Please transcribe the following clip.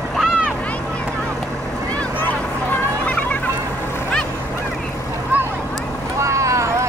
Wow.